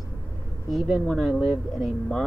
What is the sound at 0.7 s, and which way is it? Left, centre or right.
Speech, centre.